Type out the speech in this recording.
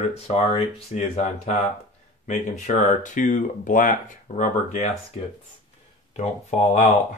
So RHC is on top, making sure our two black rubber gaskets don't fall out.